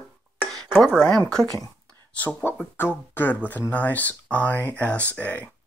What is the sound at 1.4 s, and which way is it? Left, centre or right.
Speech, right.